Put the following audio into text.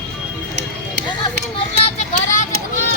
ও মাসি, মোগলা আছে, ঘরে আছে।